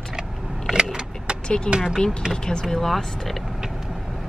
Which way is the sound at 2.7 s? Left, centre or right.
Centre.